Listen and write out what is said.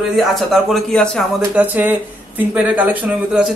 আচ্ছা, তারপরে কি আছে আমাদের কাছে? থিংকপ্যাডের কালেকশনের ভিতরে আছে।